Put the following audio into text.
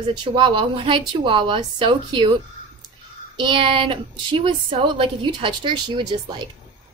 Was a Chihuahua, one-eyed Chihuahua, so cute. And she was so, like, if you touched her, she would just, like,